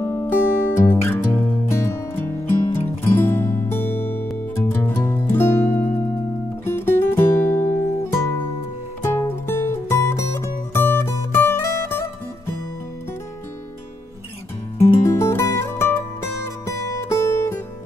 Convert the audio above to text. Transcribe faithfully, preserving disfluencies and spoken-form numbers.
(no speech)